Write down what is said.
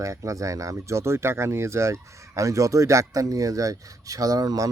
একলা যায় না। আমি যতই টাকা নিয়ে যাই, আমি যতই ডাক্তার নিয়ে যাই, সাধারণ মানুষ।